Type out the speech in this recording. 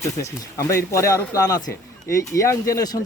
আমরা এরপরে আরও প্ল্যান আছে এই ইয়াং জেনারেশন।